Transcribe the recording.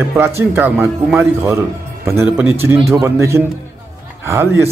प्राचीन कालमा कुमारी घर भनेर पनि चिनिन्थ्यो भनेदेखि हाल यस।